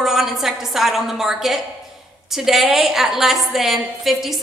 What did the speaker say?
Insecticide on the market. Today, at less than 50